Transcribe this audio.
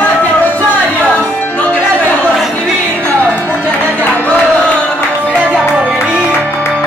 Gracias, Rosario. Gracias por recibirnos. Muchas gracias a todos. Gracias por venir.